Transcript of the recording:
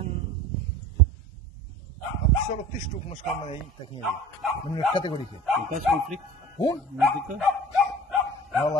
Absolutisht nuk më shkon me tek njeri, në mënyrë kategorike. Nuk ka konflikt? Unë? Me dikë? Valla.